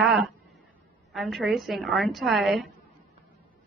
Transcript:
I'm tracing, aren't I?